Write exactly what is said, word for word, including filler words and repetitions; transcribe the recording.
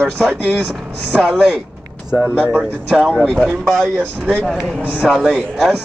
Other side is Salé. Salé. Remember the town we came by yesterday? Salé. S.